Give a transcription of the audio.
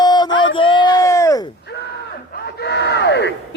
No gay!